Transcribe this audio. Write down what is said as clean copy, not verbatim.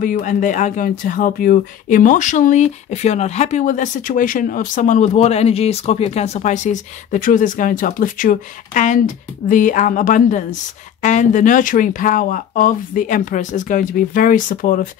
You, and they are going to help you emotionally. If you're not happy with a situation of someone with water energy, Scorpio, Cancer, Pisces, the truth is going to uplift you, and the abundance and the nurturing power of the Empress is going to be very supportive.